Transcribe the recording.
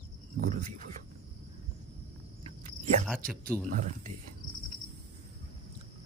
గురుదేవులు ఎలా చెప్తూ ఉన్నారంటే,